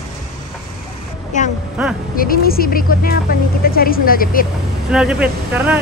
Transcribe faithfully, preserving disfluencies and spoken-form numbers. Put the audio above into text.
Yang, Hah? Jadi misi berikutnya apa nih? Kita cari sendal jepit. Sendal jepit, karena